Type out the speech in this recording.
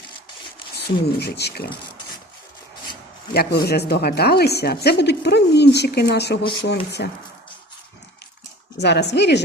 смужечки. Як ви вже здогадалися, це будуть промінчики нашого сонця. Зараз виріжемо.